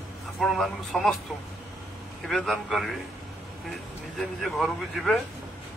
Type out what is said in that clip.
ଆପଣମାନଙ୍କୁ ସମସ୍ତଙ୍କୁ ନିବେଦନ କରିବି, ନିଜେ ନିଜେ ଘରକୁ ଯିବେ।